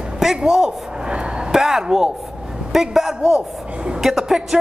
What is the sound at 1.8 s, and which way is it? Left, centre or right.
Speech, centre.